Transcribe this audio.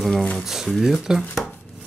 Черного цвета.